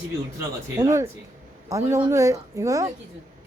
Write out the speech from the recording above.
22 울트라가 제일 낫지. 아니, 오늘 이거요? 오늘 기준.